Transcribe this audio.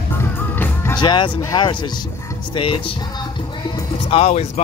Jazz and Heritage stage. It's always